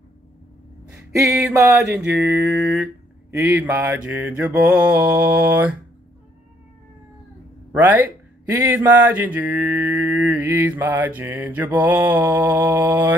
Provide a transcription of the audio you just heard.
He's my ginger. He's my ginger boy. Right? He's my ginger. He's my ginger boy.